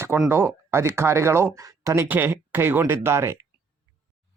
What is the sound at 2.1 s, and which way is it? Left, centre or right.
Speech, right.